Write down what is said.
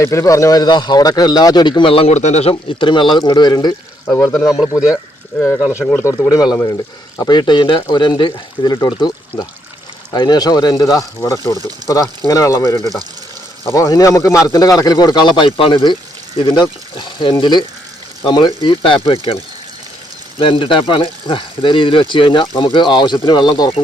പൈപ്പിൽ പറഞ്ഞ മാതിരി ഇതാ അവിടെയൊക്കെ എല്ലാ ചെടിക്കും വെള്ളം കൊടുത്തതിന് ശേഷം ഇത്രയും വെള്ളം ഇങ്ങോട്ട് വരുന്നുണ്ട്. അതുപോലെ തന്നെ നമ്മൾ പുതിയ കണക്ഷൻ കൊടുത്തു കൂടി വെള്ളം വരുന്നുണ്ട്. അപ്പോൾ ഈ ടീന്റെ ഒരു എൻഡ് ഇതിലിട്ട് കൊടുത്തു. ഇതാ അതിനുശേഷം ഒരു എൻഡ് ഇതാ ഇവിടെ ഇട്ട് കൊടുത്തു. ഇപ്പോൾ ഇതാ ഇങ്ങനെ വെള്ളം വരുന്നുണ്ട് കേട്ടോ. അപ്പോൾ ഇനി നമുക്ക് മരത്തിന്റെ കടക്കിൽ കൊടുക്കാനുള്ള പൈപ്പാണിത്. ഇതിന്റെ എൻഡിൽ നമ്മൾ ഈ ടാപ്പ് വെക്കുകയാണ്. ഇത് എൻഡ് ടാപ്പാണ്. ഇതേ രീതിയിൽ വെച്ച് കഴിഞ്ഞാൽ നമുക്ക് ആവശ്യത്തിന് വെള്ളം തുറക്കും.